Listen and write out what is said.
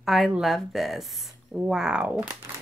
I love this. Wow.